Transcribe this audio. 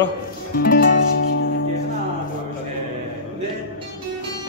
하나, 둘, 셋, 넷.